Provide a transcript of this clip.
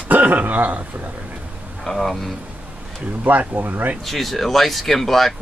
I forgot her name. She's a black woman, right? She's a light-skinned black